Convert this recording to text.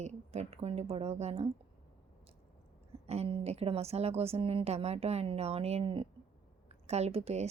పెట్టుకోండి పొడవుగాన. అండ్ ఇక్కడ మసాలా కోసం నేను tomato and onion కలిపి పేస్ట్.